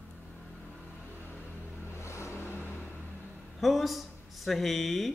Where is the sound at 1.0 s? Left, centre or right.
Left.